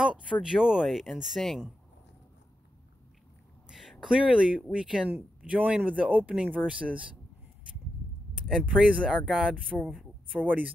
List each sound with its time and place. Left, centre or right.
0.0 s speech: centre
3.6 s a sound: centre
4.0 s speech: centre
5.1 s speech: right
8.5 s speech: centre
10.3 s speech: right